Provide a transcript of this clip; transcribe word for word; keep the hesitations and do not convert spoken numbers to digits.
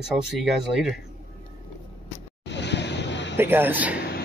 I'll see you guys later. Hey guys.